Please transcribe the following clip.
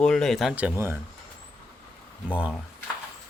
보일러의 단점은 뭐.